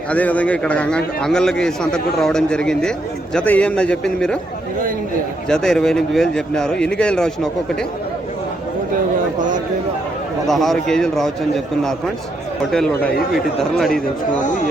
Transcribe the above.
అదేవిధంగా ఇక్కడ అంగళ్ళకి సంతకు కూడా రావడం జరిగింది. జత ఏమన్నా చెప్పింది మీరు? జత 28,000 చెప్పినారు. ఎన్ని కేజీలు రావచ్చు ఒక్కొక్కటి? 16 కేజీలు రావచ్చు అని చెప్తున్నారు ఫ్రెండ్స్. హోటళ్ళు ఉన్నాయి. వీటి ధరలు అడిగి తెలుసుకున్నాము.